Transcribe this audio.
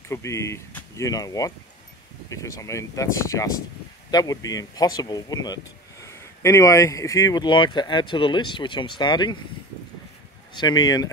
Could be you know what, because I mean, that would be impossible, wouldn't it? Anyway, if you would like to add to the list, which I'm starting, send me an